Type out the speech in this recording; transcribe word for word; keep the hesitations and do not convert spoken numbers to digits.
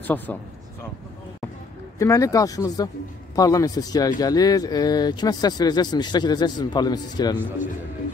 Çox sağ olun. Sağ olun. Deməli, qarşımızda parlament seçkiləri gəlir. E, kimə səs verəcəksiniz, iştirak edəcəksinizmi parlament seçkilərində?